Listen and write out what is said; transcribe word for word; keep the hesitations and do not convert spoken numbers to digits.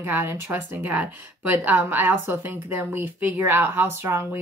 God and trust in God. But um, I also think then we figure out how strong we